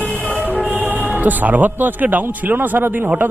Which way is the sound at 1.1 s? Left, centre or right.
Right.